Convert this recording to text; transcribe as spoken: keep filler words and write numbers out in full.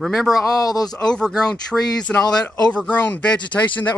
Remember all those overgrown trees and all that overgrown vegetation that